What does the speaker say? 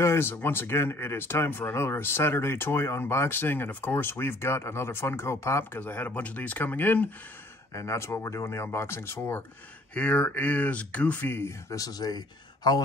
Guys, once again, it is time for another Saturday toy unboxing, and of course, we've got another Funko Pop because I had a bunch of these coming in, and that's what we're doing the unboxings for. Here is Goofy. This is a holiday.